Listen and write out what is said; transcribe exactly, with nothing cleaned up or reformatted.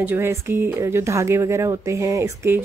जो है इसकी जो धागे वगैरह होते हैं, इसके।